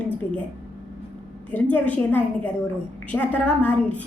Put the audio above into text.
தெரிஞ்சுப்பீங்க. தெரிஞ்ச விஷயந்தான். இன்றைக்கி அது ஒரு க்ஷேத்திரமாக மாறிடுச்சு.